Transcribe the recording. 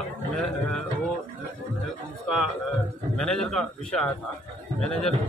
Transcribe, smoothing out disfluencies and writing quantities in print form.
वो उसका मैनेजर का विषय आया था। मैनेजर।